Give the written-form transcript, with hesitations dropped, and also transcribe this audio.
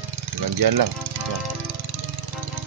Hanggang dyan lang. Yan.